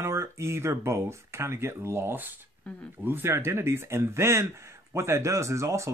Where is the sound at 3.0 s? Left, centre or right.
Right.